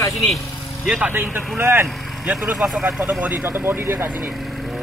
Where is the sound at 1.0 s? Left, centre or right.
Right.